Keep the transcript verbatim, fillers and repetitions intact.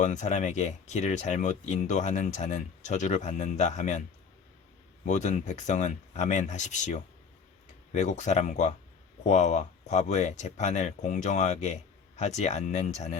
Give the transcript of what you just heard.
먼 사람에게 길을 잘못 인도하는 자는 저주를 받는다 하면 모든 백성은 아멘 하십시오. 외국 사람과 고아와 과부의 재판을 공정하게 하지 않는 자는.